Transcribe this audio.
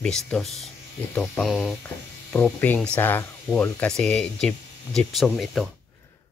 Asbestos. Ito pang proofing sa wall kasi gypsum ito.